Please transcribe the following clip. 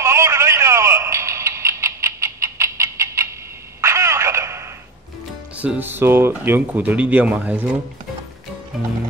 是说远古的力量吗？还是说，？